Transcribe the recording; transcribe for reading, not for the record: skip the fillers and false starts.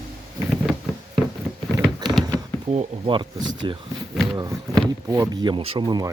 Так, по вартості і по об'єму, що ми маємо?